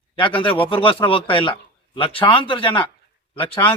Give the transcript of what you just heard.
ಯಾಕಂದ್ರೆ ಒಬ್ರಿಗೋಸ್ಕರ ಹೋಗ್ತಾ ಇಲ್ಲ, ಲಕ್ಷಾಂತರ ಜನ.